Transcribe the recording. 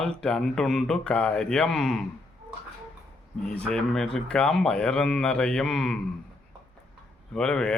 രണ്ടുണ്ടു കാര്യം, മീശയും മിനുക്കാം വയറും നിറയും. അതുപോലെ.